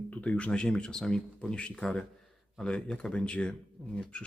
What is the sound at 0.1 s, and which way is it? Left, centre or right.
Speech, left.